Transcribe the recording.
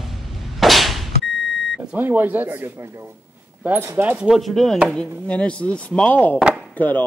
So anyways, that's what you're doing, and it's a small cutoff.